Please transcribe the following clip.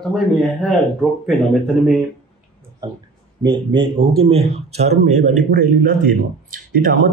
තමයි මේ ඇහැ ඩ්‍රොප් වෙනවා. මෙතන මේ ඔහුගේ මේ චර්මය වැඩිපුර එල්ලිලා තියෙනවා. ඊට අමතරව.